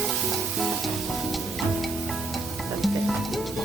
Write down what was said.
అంతే.